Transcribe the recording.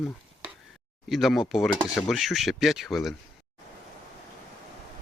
І дамо поваритися борщу ще 5 хвилин.